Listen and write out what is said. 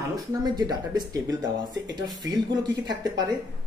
মানুষ নামে যে ডাটাবেস টেবিল দেওয়া আছে, এটার ফিল্ডগুলো কি কি থাকতে পারে?